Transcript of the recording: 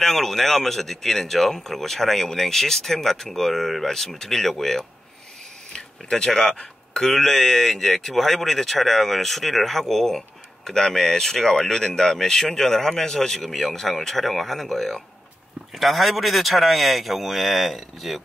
차량을 운행하면서 느끼는 점, 그리고 차량의 운행 시스템 같은 걸 말씀을 드리려고 해요. 일단 제가 근래에 이제 액티브 하이브리드 차량을 수리를 하고, 그 다음에 수리가 완료된 다음에 시운전을 하면서 지금 이 영상을 촬영을 하는 거예요. 일단 하이브리드 차량의 경우에 이제